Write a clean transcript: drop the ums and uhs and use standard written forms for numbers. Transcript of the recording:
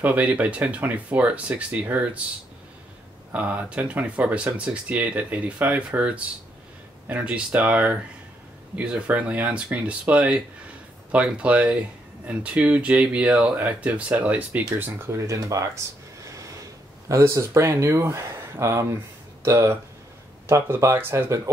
1280 by 1024 at 60 hertz, 1024 by 768 at 85 hertz, Energy Star, user-friendly on-screen display, plug and play, and two JBL active satellite speakers included in the box. Now this is brand new. The top of the box has been